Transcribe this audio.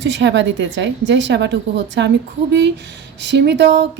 সেবা দিতে চাই, যে সেবাটুকু হচ্ছে আমি খুবই সীমিত।